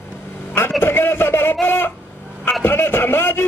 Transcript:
Atatengeneza barabara, ataleta maji.